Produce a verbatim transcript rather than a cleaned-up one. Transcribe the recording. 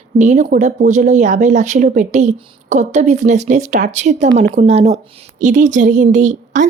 నేను కూడా పూజలో యాభై లక్షలు పెట్టి కొత్త బిజినెస్ని స్టార్ట్ చేద్దాం అనుకున్నాను. ఇది జరిగింది అని.